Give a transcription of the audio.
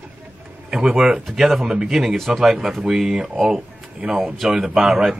And we were together from the beginning. It's not like that we all, you know, joined the band right